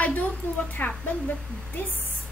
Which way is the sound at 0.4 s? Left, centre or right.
Left.